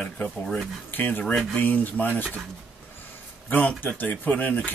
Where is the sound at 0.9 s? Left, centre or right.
Left.